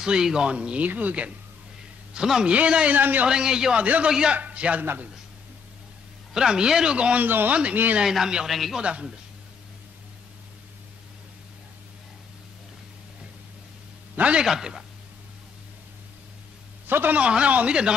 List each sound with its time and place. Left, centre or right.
0.0 s speech: centre
2.1 s speech: centre
3.0 s speech: right
3.3 s speech: centre
3.8 s speech: right
4.1 s a man's voice: centre
6.3 s speech: centre
7.2 s speech: right
8.0 s a man's voice: centre
8.8 s speech: centre
14.1 s a man's voice: right
14.4 s speech: centre
16.8 s a man's voice: right
17.2 s speech: centre